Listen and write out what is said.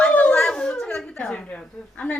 আমরা।